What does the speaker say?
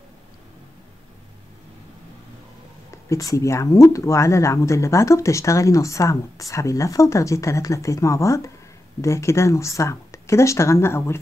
بتسيبي عمود وعلى العمود اللي بعده بتشتغلي نص عمود، تسحبي اللفة وتاخدي التلات لفات مع بعض، ده كده نص عمود. كده اشتغلنا أول.